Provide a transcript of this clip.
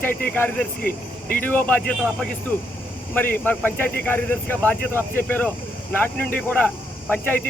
Panchayat కార్యదర్శికి DDO బాధ్యతలు అప్పగిస్తూ మరి మాకు పంచాయతీ కార్యదర్శిగా బాధ్యతలు అప్పచెప్పారో నాటి నుండి కూడా పంచాయతీ.